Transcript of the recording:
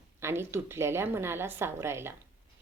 आणि तुटलेल्या मनाला सावरायला.